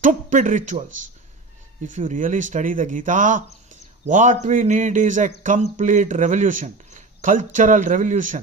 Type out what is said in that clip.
Stupid rituals. If you really study the Gita, what we need is a complete revolution, cultural revolution.